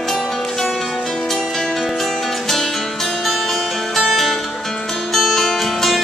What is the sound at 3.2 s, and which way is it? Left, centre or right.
Music, centre.